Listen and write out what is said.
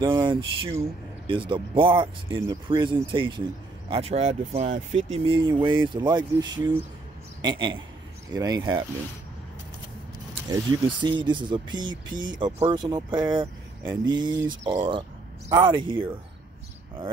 Done shoe is the box in the presentation. I tried to find 50 million ways to like this shoe. It ain't happening. As you can see, this is a PP, a personal pair, and these are out of here. All right.